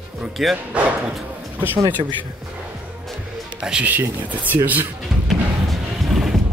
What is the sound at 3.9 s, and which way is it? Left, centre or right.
Speech, right.